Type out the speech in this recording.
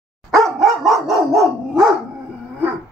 (no speech)